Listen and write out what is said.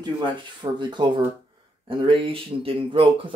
Do much for the clover, and the radiation didn't grow because